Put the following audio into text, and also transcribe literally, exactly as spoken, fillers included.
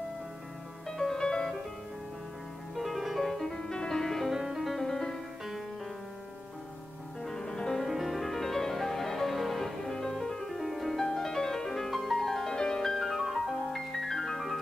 (no speech)